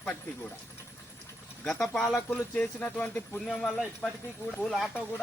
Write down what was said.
ఇప్పటికీ కూడా గత పాలకులు చేసినటువంటి పుణ్యం వల్ల ఇప్పటికీ కూడా స్కూల్ ఆటో కూడా.